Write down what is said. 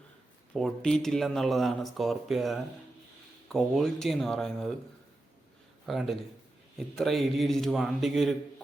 പൊട്ടിയിട്ടില്ലെന്നുള്ളതാണ് Scorpio quality എന്ന് പറയുന്നത്. കണ്ടില്ലേ, ഇത്ര ഇടിയിടിച്ചിട്ട് വണ്ടിക്കൊരു